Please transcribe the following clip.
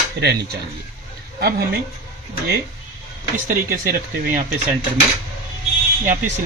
रहनी चाहिए। अब हमें ये इस तरीके से रखते हुए यहाँ पे सेंटर में यहाँ पे।